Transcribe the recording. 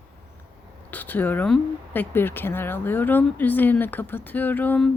Tutuyorum ve bir kenara alıyorum. Üzerini kapatıyorum.